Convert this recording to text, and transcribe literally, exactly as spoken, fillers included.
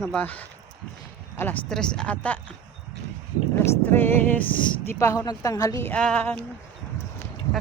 Na ba? Alas tres ata. Alas tres. Di pa ako nagtanghalian.